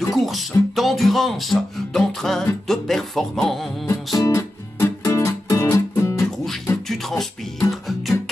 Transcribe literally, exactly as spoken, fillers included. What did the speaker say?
De course, d'endurance, d'entrain, de performance. Tu rougis, tu transpires, tu